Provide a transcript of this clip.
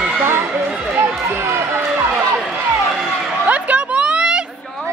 That is a 2-0. Let's go, boys!